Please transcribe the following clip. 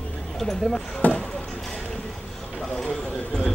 Terima.